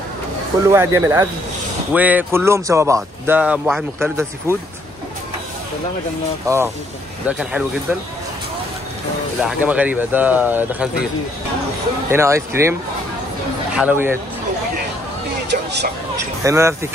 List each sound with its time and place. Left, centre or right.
0.7 s speech: centre
6.4 s speech: centre
9.4 s speech: centre
12.1 s speech: centre
13.7 s speech: centre
15.5 s vehicle: right
16.4 s speech: centre